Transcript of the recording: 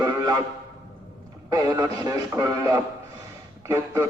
করলাম, মেহনত শেষ করলাম, কিন্তু।